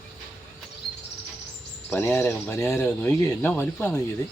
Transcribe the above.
പനിയാരകം പനിയാരകം നോക്കി എന്നാ വലിപ്പാണ് ഇത്.